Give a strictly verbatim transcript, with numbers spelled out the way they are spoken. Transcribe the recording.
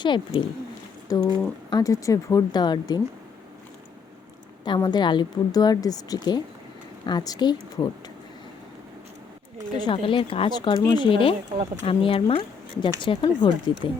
April, তো আজ হচ্ছে ভোট দেওয়ার দিন। তা আমাদের আলিপুরদুয়ার ডিস্ট্রিক্টে আজকেই ভোট। তো সকালের কাজকর্ম সেরে আমি আর মা যাচ্ছি এখন ভোট দিতে।